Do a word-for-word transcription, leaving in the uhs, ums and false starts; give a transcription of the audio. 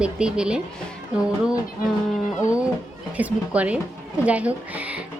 দেখতেই পেলে, ওরও ও ফেসবুক করে। তো যাই হোক।